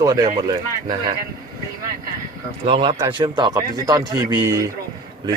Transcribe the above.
ตัวเดิมหมดเลยนะฮะ ดีมากค่ะ รองรับการเชื่อมต่อกับดิจิตอลทีวี หรือ